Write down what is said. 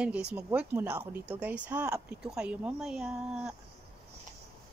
Ayan guys, mag-work muna ako dito guys ha. Update ko kayo mamaya.